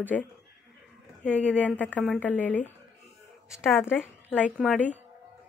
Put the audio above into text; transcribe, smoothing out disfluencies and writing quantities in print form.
ಪೂಜೆ ಹೇಗಿದೆ ಅಂತ ಕಮೆಂಟಲ್ಲಿ ಹೇಳಿ. ಇಷ್ಟ ಆದರೆ ಲೈಕ್ ಮಾಡಿ.